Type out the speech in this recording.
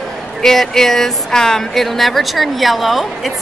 It is, it'll never turn yellow. It's